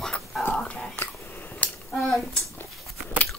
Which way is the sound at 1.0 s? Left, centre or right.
Left.